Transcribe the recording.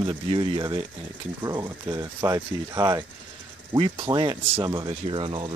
The beauty of it, and it can grow up to 5 feet high. We plant some of it here on Alder.